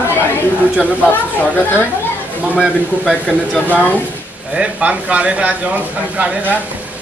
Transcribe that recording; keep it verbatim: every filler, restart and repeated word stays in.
YouTube channel पर आपका स्वागत है। मैं अब इनको पैक करने चल रहा हूँ। अरे फन काढ़े रहा, जौन फन काढ़े रहा।